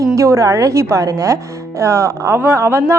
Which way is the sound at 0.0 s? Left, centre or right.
Right.